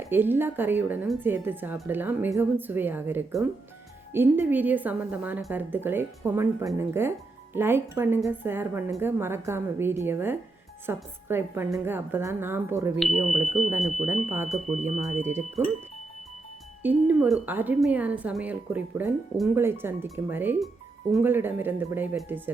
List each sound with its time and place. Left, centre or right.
0.1 s a woman's voice: centre
14.7 s speech: right
16.8 s a woman's voice: centre